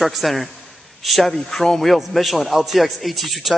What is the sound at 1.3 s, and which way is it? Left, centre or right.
A man's voice, centre.